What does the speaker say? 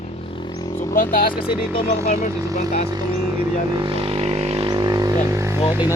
Sobrang taas kasi dito, mga farmers, eh. Sobrang taas itong area na ito. Yan. O, tingnan.